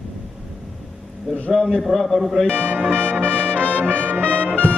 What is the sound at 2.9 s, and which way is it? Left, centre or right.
Brass instrument, right.